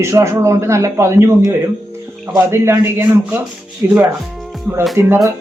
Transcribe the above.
Dish wash ഉള്ളതുകൊണ്ട് നല്ല പതിഞ്ഞു പൊങ്ങി വരും. അപ്പോൾ അതില്ലാണ്ടിരിക്കാൻ നമുക്ക് ഇത് വേണം, നമ്മുടെ തിന്നർ.